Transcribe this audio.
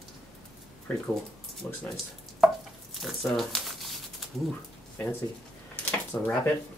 Pretty cool. Looks nice. Let's, ooh, fancy. Let's unwrap it.